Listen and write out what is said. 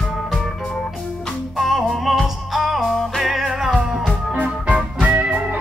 Almost all day long.